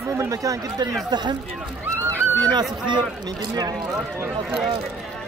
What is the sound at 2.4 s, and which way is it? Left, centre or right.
Speech, right.